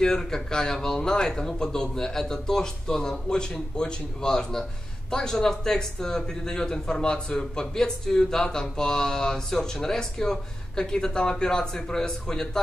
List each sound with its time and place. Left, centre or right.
0.0 s speech: centre